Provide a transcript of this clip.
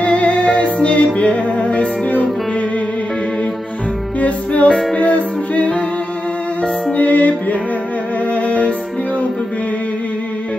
Жизни без любви, без слез, без жизни, без любви.